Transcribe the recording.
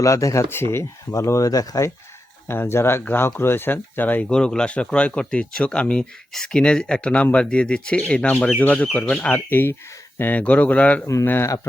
দেখাচ্ছি, ভালোভাবে দেখাই। যারা গ্রাহক রয়েছেন, যারা এই গরুগুলো আসলে ক্রয় করতে ইচ্ছুক, আমি স্ক্রিনে একটা নাম্বার দিয়ে দিচ্ছি, এই নাম্বারে যোগাযোগ করবেন। আর এই গরুগুলার আপনার।